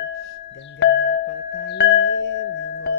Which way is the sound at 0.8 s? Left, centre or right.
Left.